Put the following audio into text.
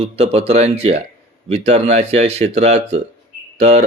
वृत्तपत्रांच्या वितरणाच्या क्षेत्रात तर.